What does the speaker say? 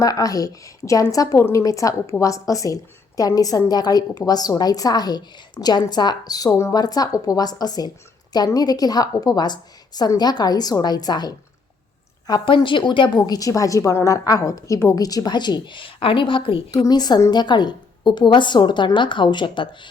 आहे. ज्यांचा पौर्णिमेचा उपवास असेल त्यांनी संध्याकाळी उपवास सोडायचा आहे. ज्यांचा सोमवारचा उपवास असेल त्यांनी देखील हा उपवास संध्याकाळी सोडायचा आहे. आपण जी उद्या भोगीची भाजी बनवणार आहोत, ही भोगीची भाजी आणि भाकरी तुम्ही संध्याकाळी उपवास सोडताना खाऊ शकतात.